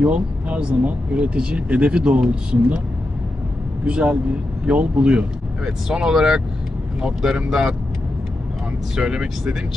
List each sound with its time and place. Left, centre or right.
0.0 s speech: right
3.8 s speech: right
5.9 s speech: centre
8.9 s speech: centre